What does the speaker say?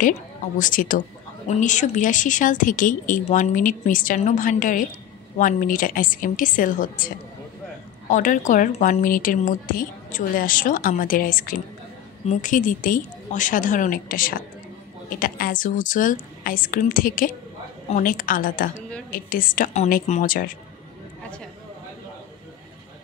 অবস্থিত। 1982 সাল থেকেই এই 1 মিনিট মিষ্টান্ন ভাণ্ডারে 1 মিনিট আইসক্রিমটি সেল হচ্ছে। অর্ডার করার 1 মিনিটের মধ্যেই চলে আসলো আমাদের আইসক্রিম। মুখে দিতেই অসাধারণ একটা স্বাদ। এটা as usual ice cream থেকে অনেক আলাদা, এর টেস্টটা অনেক মজার। আচ্ছা।